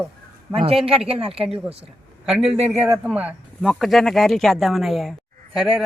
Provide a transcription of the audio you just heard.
మన చేను కాడికి వెళ్ళి నాలుగు కండ్లు కోసురా. కండిలు దేనికే రత్తమ్మా? మొక్కజొన్న గారెలు చేద్దామనయ్యా. సరే.